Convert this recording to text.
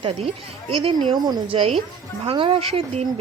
ইত্যাদি। এদের নিয়ম অনুযায়ী ভাঙারাসের দিন।